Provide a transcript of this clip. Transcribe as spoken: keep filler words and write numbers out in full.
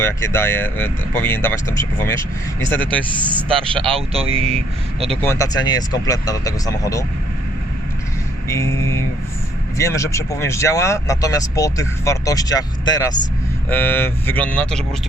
Jakie daje, e, powinien dawać ten przepływomierz. Niestety to jest starsze auto i no, dokumentacja nie jest kompletna do tego samochodu. I wiemy, że przepływomierz działa, natomiast po tych wartościach teraz e, wygląda na to, że po prostu.